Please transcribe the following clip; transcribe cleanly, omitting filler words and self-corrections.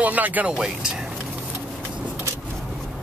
I'm not going to wait.